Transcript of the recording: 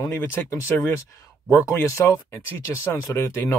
Don't even take them serious. Work on yourself and teach your son so that they know.